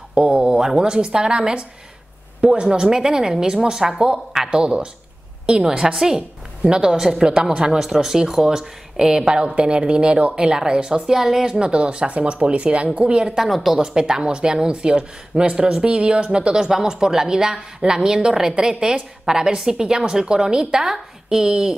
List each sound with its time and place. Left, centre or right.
0.1 s a woman's voice: right
13.4 s a woman's voice: centre
13.7 s a woman's voice: centre